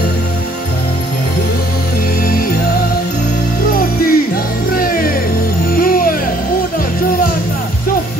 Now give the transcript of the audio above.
Tanti auguri a Pronti? 3, 2, 1, Giovanna, Sofia.